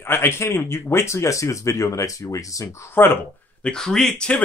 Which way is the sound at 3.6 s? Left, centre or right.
Centre.